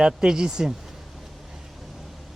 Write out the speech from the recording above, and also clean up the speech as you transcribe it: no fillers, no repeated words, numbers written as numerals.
Caddecisin.